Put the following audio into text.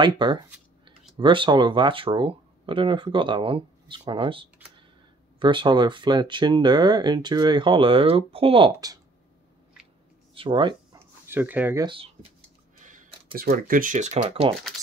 Hyper. Verse Holo Vatro. I don't know if we got that one. That's quite nice. Verse Holo Fletchinder into a Holo Pawmot. It's alright. It's okay, I guess. This is where the good shit's coming out. Come on.